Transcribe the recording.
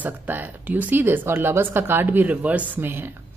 सकता है। Do you see this? और लवर्स का कार्ड भी रिवर्स में है।